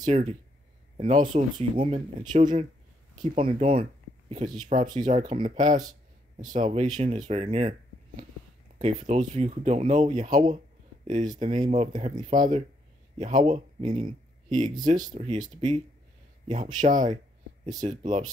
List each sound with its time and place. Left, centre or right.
0.0 s speech: right
8.7 s speech: right
12.3 s speech: right
16.4 s speech: right